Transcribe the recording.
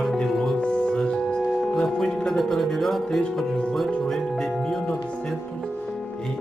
De Los Angeles. Ela foi indicada pela melhor atriz coadjuvante no Emmy de 1900.